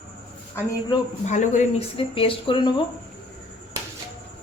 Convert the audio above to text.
আমি এগুলো ভালো করে মিক্সিতে পেস্ট করে নেবো।